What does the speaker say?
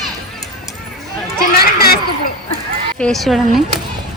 Face చూడండి.